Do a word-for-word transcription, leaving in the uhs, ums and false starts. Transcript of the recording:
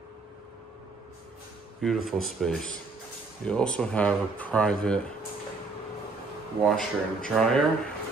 Beautiful space. You also have a private washer and dryer.